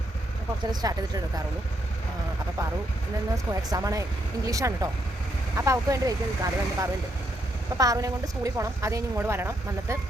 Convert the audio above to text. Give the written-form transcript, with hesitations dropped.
കുറച്ചൊക്കെ സ്റ്റാർട്ട് ചെയ്തിട്ട് എടുക്കാറുള്ളൂ. അപ്പോൾ പാറു ഇന്ന് സ്കൂൾ എക്സാമാണ്, ഇംഗ്ലീഷാണ് കേട്ടോ. അപ്പോൾ അവൾക്ക് വേണ്ടി വെയിറ്റ് ചെയ്ത് നിൽക്കുക. അത് കഴിഞ്ഞ് പാറുണ്ട്. അപ്പോൾ പാറുവിനെ കൊണ്ട് സ്കൂളിൽ പോകണം. അത് കഴിഞ്ഞ് ഇങ്ങോട്ട് വരണം. വന്നിട്ട്.